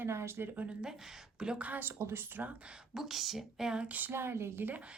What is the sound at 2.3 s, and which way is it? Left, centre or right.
Speech, right.